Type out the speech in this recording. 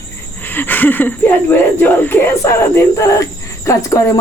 পেট ভরে জল খেয়ে সারাদিন তারা কাজ করে।